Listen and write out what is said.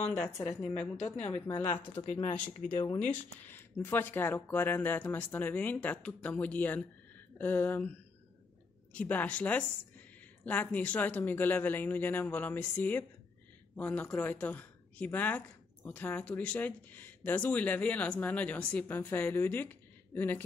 Vandát szeretném megmutatni, amit már láttatok egy másik videón is. Fagykárokkal rendeltem ezt a növényt, tehát tudtam, hogy ilyen hibás lesz. Látni is rajta, még a levelein ugye nem valami szép, vannak rajta hibák, ott hátul is egy, de az új levél az már nagyon szépen fejlődik. Őnek